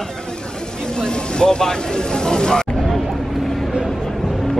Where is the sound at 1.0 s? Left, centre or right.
Left.